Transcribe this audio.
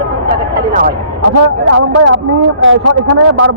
যাতে খালি না হয়। আচ্ছা আলম ভাই, আপনি এখানে।